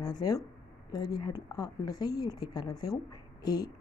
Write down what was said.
Zéro، يعني هاد ال a ال réel égal zéro et.